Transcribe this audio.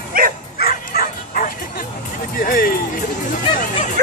Hey.